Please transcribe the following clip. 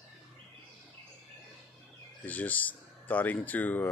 It's just starting to